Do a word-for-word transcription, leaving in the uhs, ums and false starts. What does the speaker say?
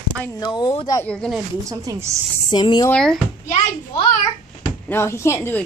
I know that you're gonna do something similar. Yeah, you are. No, he can't do it.